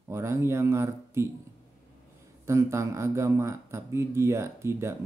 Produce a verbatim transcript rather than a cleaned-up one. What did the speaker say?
Orang yang ngerti tentang agama tapi dia tidak.